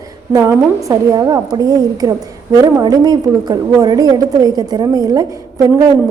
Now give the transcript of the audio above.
நாமும் சரியாக அப்படியே இருக்கிறோம். வெறும் அடிமை புழுக்கள். ஓரடி எடுத்து வைக்க திறமையில்லை. பெண்களின்.